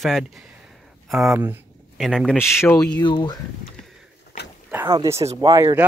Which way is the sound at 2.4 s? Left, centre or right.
Left.